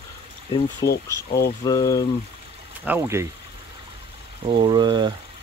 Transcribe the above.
Influx of algae or